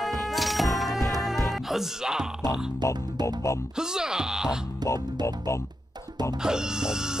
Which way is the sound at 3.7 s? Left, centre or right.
Centre.